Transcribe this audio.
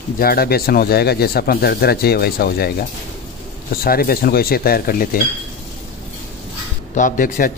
जाड़ा बेसन हो जाएगा, जैसा अपना दरदरा चाहिए वैसा हो जाएगा। तो सारे बेसन को ऐसे तैयार कर लेते हैं। तो आप देख सकते।